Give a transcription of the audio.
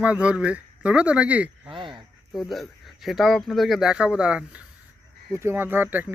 মাছ ধরবে, ধরবে তো নাকি? হ্যাঁ। তো সেটাও আপনাদেরকে দেখাবো, দাঁড়ান। কুচো মাছ ধরার টেকনিক।